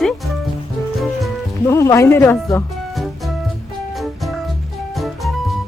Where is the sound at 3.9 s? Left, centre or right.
Centre.